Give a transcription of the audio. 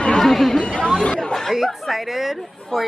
Are you excited for